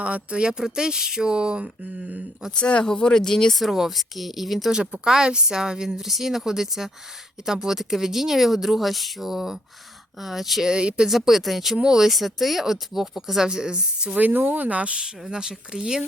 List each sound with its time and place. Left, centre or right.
0.0 s speech: right
2.5 s speech: left
3.5 s speech: centre
4.7 s speech: centre
10.7 s speech: centre
11.1 s speech: centre
14.1 s speech: right
15.0 s speech: centre